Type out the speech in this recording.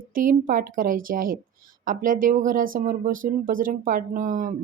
3 पाठ करायचे आहेत. आपल्या देवघरासमोर बसून बजरंग पाठ.